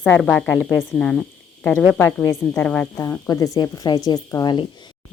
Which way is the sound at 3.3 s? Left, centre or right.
Left.